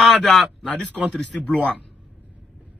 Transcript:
Now this country still blow am.